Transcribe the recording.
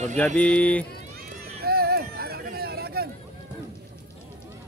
Terjadi.